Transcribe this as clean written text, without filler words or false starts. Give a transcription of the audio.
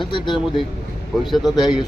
त्याच्यामध्ये भविष्यात आता ह्या.